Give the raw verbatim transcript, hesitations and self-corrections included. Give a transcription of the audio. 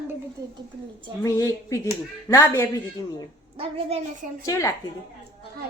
મેં એક પીધી હતી, ના, બે પીધી હતી મેં. આપણે બેને સેમ. કેવી લાગતી હતી?